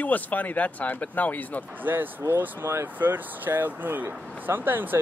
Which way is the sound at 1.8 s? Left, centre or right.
Right.